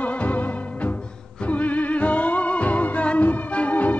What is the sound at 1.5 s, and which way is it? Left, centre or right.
Music, left.